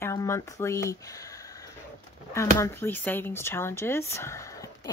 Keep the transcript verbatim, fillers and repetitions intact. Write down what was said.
Our monthly, our monthly savings challenges.